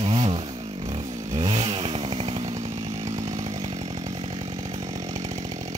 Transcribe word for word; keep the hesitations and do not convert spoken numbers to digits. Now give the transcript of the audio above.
(no speech)